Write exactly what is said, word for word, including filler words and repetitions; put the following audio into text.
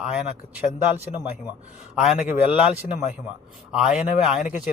ఆయనకు చెందాల్సిన మహిమ, ఆయనకి వెళ్ళాల్సిన మహిమ ఆయనవే ఆయనకి.